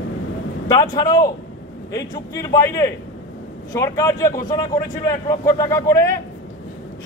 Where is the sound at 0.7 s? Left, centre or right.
Centre.